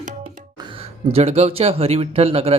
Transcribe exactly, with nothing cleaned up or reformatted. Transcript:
जळगावच्या हरिविठ्ठल नगरात.